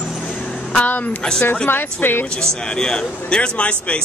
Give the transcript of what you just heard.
There's MySpace. Twitter, which is sad, yeah. There's MySpace.